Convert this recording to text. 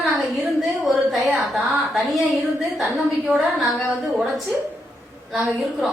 நாங்கள் இருந்து ஒரு தனியாக இருந்து தன்னம்பிக்கையோட நாங்கள் வந்து உழைச்சி நாங்கள் இருக்கிறோம்.